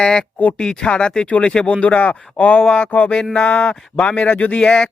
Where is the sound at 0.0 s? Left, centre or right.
Centre.